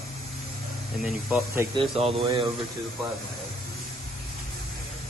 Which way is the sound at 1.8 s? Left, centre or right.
Right.